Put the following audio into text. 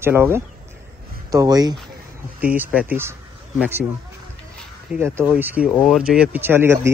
चलाओगे तो वही 30-35 मैक्सिमम, ठीक है। तो इसकी और जो ये पीछे वाली गद्दी।